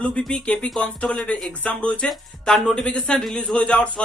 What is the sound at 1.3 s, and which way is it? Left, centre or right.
Speech, left.